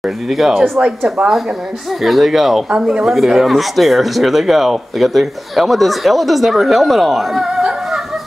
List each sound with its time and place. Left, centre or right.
0.3 s speech: centre
0.7 s speech: centre
2.0 s speech: centre